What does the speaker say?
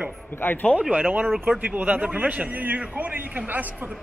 I told you I don't want to record people without their permission. You record it, you can ask for the.